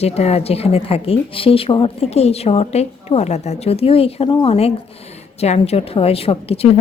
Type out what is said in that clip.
যেখানে থাকি সেই শহর থেকে এই শহরটা একটু আলাদা, যদিও এখানেও অনেক যানজট হয়, সব কিছুই।